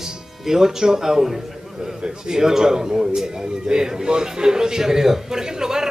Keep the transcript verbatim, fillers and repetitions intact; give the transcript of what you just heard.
De ocho a una. Perfecto. De ocho a una. Muy bien, alguien que Bien, por fin. Sí, querido. Por ejemplo, va.